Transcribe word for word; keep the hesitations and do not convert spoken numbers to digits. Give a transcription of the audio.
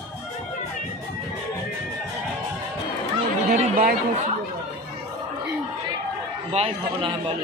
इधर ही bike bike हमारा है।